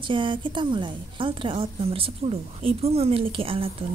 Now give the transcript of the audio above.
Kita mulai. Soal tryout nomor 10. Ibu memiliki alat tulis.